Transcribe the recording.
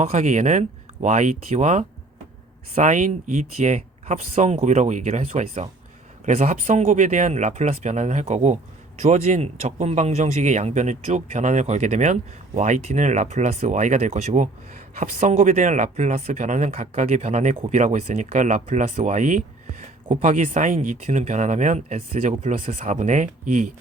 정확하게 얘는 yt와 sin 2t의 합성곱이라고 얘기를 할 수가 있어. 그래서 합성곱에 대한 라플라스 변환을 할 거고 주어진 적분방정식의 양변을 쭉 변환을 걸게 되면 yt는 라플라스 y가 될 것이고 합성곱에 대한 라플라스 변환은 각각의 변환의 곱이라고 했으니까 라플라스 y 곱하기 sin 2t는 변환하면 s제곱 플러스 4분의 2.